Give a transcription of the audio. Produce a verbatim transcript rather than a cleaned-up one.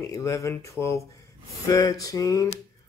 eleven, twelve, thirteen.